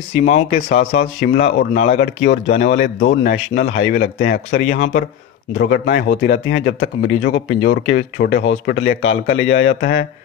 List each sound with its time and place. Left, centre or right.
0.2 s speech: left
2.7 s a man's voice: left
5.6 s a man's voice: left